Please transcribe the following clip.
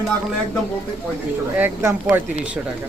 না করলে একদম বলতে 3500 টাকা। একদম 3500 টাকা।